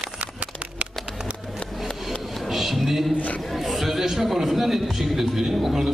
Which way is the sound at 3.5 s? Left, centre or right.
Centre.